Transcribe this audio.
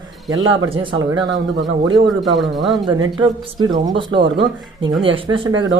எல்லா பிரச்சனையும் சால்வ் ஆகிடும். ஆனால் வந்து பார்த்தீங்கன்னா ஒரே ஒரு ப்ராப்ளம் என்னன்னா அந்த நெட்வொர்க் ஸ்பீட் ரொம்ப ஸ்லோவாக இருக்கும். நீங்கள் வந்து எக்ஸ்பென்ஷன் பேக்.